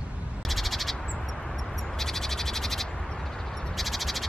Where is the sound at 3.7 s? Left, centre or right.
Centre.